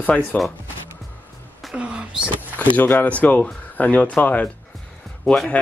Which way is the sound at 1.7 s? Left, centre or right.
Centre.